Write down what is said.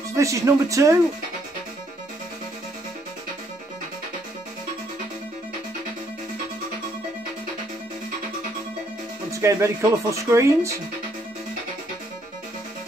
So this is number 2. Once again, very colourful screens.